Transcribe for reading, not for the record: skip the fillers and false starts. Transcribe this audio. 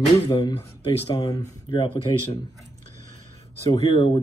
Move them based on your application. So here we're